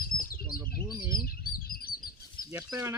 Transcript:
உங்கள் பூமி எப்போ வேணால்.